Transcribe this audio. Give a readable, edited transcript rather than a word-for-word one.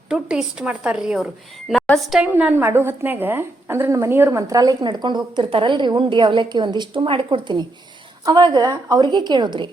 Taste ಮಾಡ್ತಾರ್ರಿ ಅವರು. ನಾ ಫಸ್ಟ್ ಟೈಮ್ ನಾನು ಮಾಡೋ ಹೊತ್ನ್ಯಾಗ, ಅಂದ್ರೆ ನಮ್ಮ ಮನೆಯವ್ರು ಮಂತ್ರಾಲಯಕ್ಕೆ ನಡ್ಕೊಂಡು ಹೋಗ್ತಿರ್ತಾರಲ್ರಿ, ಉಂಡಿ ಅವಲಕ್ಕಿ ಒಂದಿಷ್ಟು ಮಾಡಿಕೊಡ್ತೀನಿ. ಅವಾಗ ಅವ್ರಿಗೆ ಕೇಳೋದ್ರಿ.